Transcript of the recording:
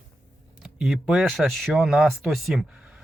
І пише, що на 107.